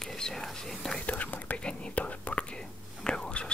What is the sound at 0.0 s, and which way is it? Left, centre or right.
Speech, centre.